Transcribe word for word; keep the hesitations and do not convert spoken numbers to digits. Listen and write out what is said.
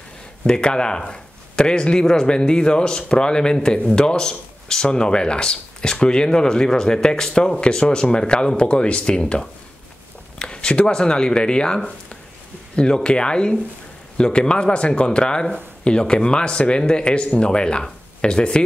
De cada tres libros vendidos, probablemente dos son novelas, excluyendo los libros de texto, que eso es un mercado un poco distinto. Si tú vas a una librería, lo que hay, lo que más vas a encontrar y lo que más se vende es novela. Es decir,